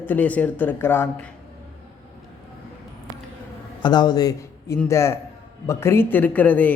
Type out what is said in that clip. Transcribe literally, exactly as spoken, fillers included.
சேர்த்திருக்கிறான். அதாவது இந்த பக்ரீத் இருக்கிறதே.